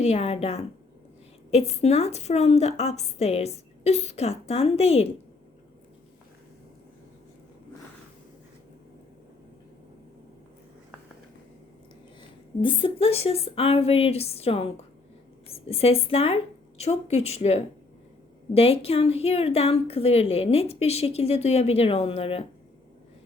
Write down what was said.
Yerden. It's not from the upstairs. Üst kattan değil. The splashes are very strong. Sesler çok güçlü. They can hear them clearly. Net bir şekilde duyabilir onları.